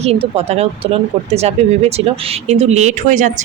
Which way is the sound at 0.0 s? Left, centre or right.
Right.